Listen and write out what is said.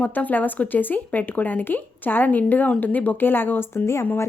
మొత్తం ఫ్లవర్స్ కుచ్చేసి పెట్టుకోవడానికి చాలా నిండుగా ఉంటుంది, బొకే లాగా వస్తుంది అమ్మవారి.